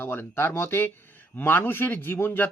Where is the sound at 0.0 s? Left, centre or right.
Left.